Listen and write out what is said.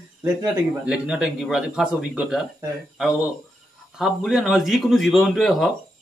লেট্ৰিনৰ টেংকিৰ পৰা। লেট্ৰিনৰ টেংকিৰ পৰা আজি ফাৰ্ষ্ট অভিজ্ঞতা। আৰু সাপ বুলিয়ে নহয়, যিকোনো জীৱ জন্তুৱে হওক।